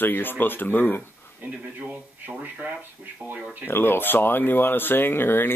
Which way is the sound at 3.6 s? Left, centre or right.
Left.